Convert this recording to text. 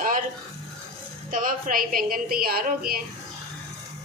और तवा फ्राई बैंगन तैयार हो गए हैं।